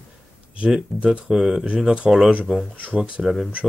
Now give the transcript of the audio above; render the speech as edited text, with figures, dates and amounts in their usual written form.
J'ai une autre horloge, bon, je vois que c'est la même chose.